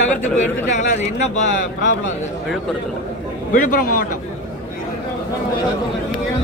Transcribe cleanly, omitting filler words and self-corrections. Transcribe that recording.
தகர்த்து இப்போ எடுத்துட்டாங்களா? அது என்ன ப்ராப்ளம்? அது விழுப்புரத்தில், விழுப்புரம் மாவட்டம்.